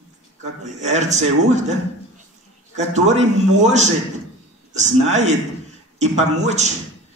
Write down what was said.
Как бы РЦУ, да, который может, знает и помочь.